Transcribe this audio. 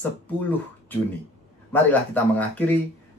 10 Juni. Marilah kita mengakhiri.